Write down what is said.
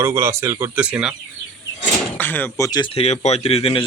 বড়গুলো সেল করতেছি না। 25 থেকে 35 দিনের।